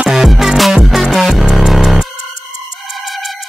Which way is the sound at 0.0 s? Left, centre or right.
Centre.